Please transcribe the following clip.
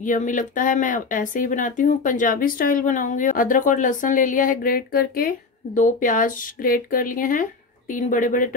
Yummy लगता है। मैं ऐसे ही बनाती हूँ, पंजाबी स्टाइल बनाऊंगी। अदरक और लहसुन ले लिया है ग्रेट करके, 2 प्याज ग्रेट कर लिए हैं, 3 बड़े बड़े।